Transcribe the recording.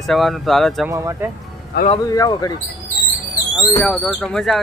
સવારનું તો હાલો જમવા માટે. હાલો આ બધું આવો ઘડી, આવી આવો દોસ્તો, મજા આવે.